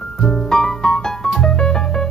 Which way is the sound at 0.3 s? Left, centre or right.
Centre.